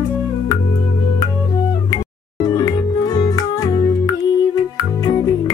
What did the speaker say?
என்னுள் வாழும் தெய்வம் அது.